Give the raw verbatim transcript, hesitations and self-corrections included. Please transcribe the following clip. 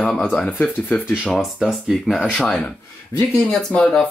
Wir haben also eine fünfzig fünfzig Chance, dass Gegner erscheinen. Wir gehen jetzt mal davon